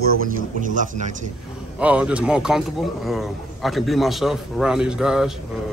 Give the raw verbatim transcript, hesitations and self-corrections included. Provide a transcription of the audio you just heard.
Were when you when you left in nineteen? Oh, just more comfortable. Uh, I can be myself around these guys. Uh,